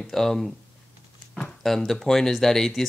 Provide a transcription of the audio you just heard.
The point is that atheists